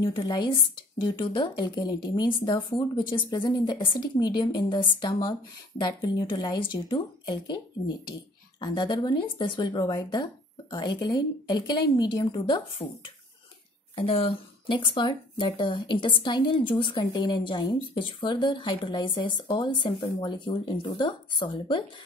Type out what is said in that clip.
Neutralized due to the alkalinity, means the food which is present in the acidic medium in the stomach, that will neutralize due to alkalinity. And the other one is this will provide the alkaline medium to the food. And the next part, that intestinal juice contain enzymes which further hydrolyzes all simple molecule into the soluble